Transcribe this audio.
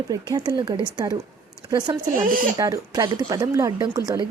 ప్రఖ్యాతులను గడిస్తారు. ప్రశంసలు అందుకుంటారు. ప్రగతి పదంలో అడ్డంకులు తొలగి.